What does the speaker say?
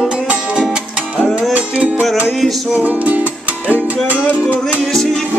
Eso hará de ti un paraíso en cada corrillo.